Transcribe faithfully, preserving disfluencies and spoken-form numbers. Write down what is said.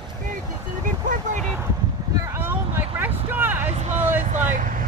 Very cute. So they've incorporated their own like restaurant as well as like